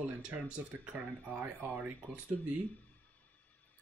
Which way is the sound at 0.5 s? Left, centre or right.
Right.